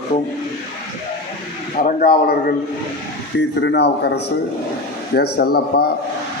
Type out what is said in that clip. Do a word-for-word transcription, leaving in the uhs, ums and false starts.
அறங்காவலர்கள் D Thirunavukkarasu, S Chellappa.